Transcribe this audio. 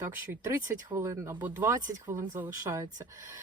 Так, що й 30 хвилин або 20 хвилин залишається.